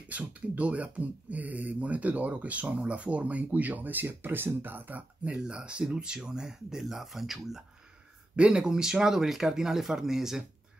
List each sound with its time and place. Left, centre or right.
0.1 s speech: right
5.3 s speech: centre
8.4 s speech: centre